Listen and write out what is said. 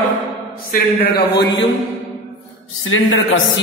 Cylinder का volume, cylinder का।